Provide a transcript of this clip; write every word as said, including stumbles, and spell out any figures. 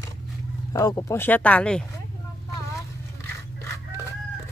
Ô cũng bông xe ta đi.